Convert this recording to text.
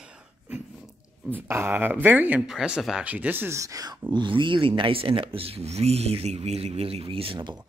Very impressive, actually. This is really nice, and it was really, really, really reasonable.